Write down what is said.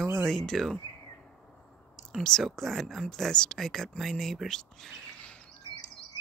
I really do. I'm so glad, I'm blessed I got my neighbors.